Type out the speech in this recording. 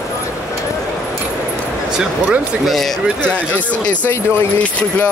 C'est le problème, c'est que la sécurité, tiens, essaye de régler ce truc-là.